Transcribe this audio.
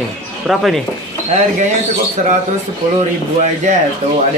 Berapa ini? Harganya cukup 110.000 aja. Tuh ada.